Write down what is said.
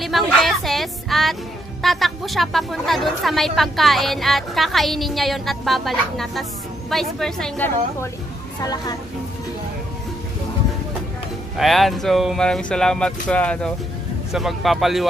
5 beses at tatakbo siya papunta dun sa may pagkain at kakainin niya yon at babalik na. Tas vice versa yung ganun po sa lahat. Ayan, so maraming salamat sa pagpapaliwanag.